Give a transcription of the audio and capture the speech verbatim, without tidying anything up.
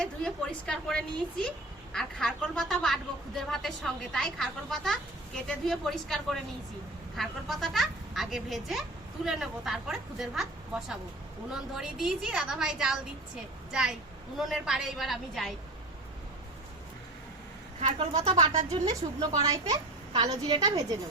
ধুয়ে পরিষ্কার করে নিয়েছি। আর খারকল পাতা বাটবো খুদের ভাতের সঙ্গে, তাই খারকল পাতা কেটে ধুয়ে পরিষ্কার করে নিয়েছি। খারকল পাতাটা আগে ভেজে তুলে নেবো, তারপরে খুদের ভাত বসাবো। উনুন ধরিয়ে দিয়েছি, দাদাভাই জাল দিচ্ছে। যাই উনুনের পাড়ে এবার আমি যাই। খারকল পাতা বাটার জন্য শুকনো কড়াইতে কালো জিরেটা ভেজে নেব।